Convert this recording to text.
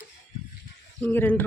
இங்கே ரெண்டு.